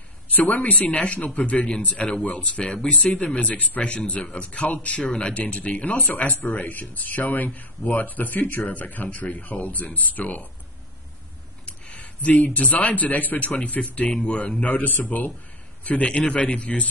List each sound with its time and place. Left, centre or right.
0.5 s a man's voice: left
11.6 s a sound: left
12.5 s a man's voice: left